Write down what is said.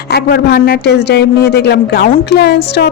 একবার Verna test drive নিয়ে দেখলাম গ্রাউন্ড ক্লিয়ারেন্সটা।